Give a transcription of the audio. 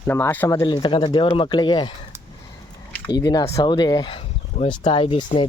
ನಮ್ಮ ಆಶ್ರಮದಲ್ಲಿರ್ತಕ್ಕಂಥ ದೇವ್ರ ಮಕ್ಕಳಿಗೆ ಈ ದಿನ ಸೌದೆ ಉಣಿಸ್ತಾ ಇದ್ದೀವಿ ಸ್ನೇಹಿತರೆ.